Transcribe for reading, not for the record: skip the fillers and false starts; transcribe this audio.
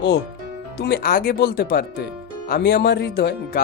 ওহ, তুমি আগে বলতে পারতে, আমি আমার হৃদয়।